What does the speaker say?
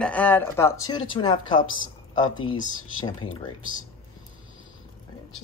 I'm going to add about 2 to 2.5 cups of these champagne grapes. All right, just